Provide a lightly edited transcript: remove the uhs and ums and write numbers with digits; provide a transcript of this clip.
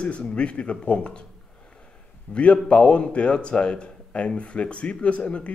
Ist ein wichtiger Punkt. Wir bauen derzeit ein flexibles Energie.